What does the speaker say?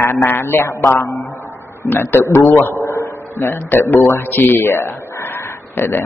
ណាលះបង់ទៅបួស ទៅបួសជា